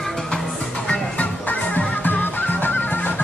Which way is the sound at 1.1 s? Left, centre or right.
Left.